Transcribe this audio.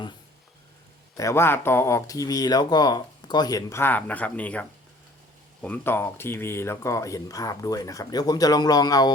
แต่ว่าต่อออกทีวีแล้วก็เห็นภาพนะครับนี่ครับ ผมต่อออกทีวีแล้วก็เห็นภาพด้วยนะครับ เดี๋ยวผมจะลองเอา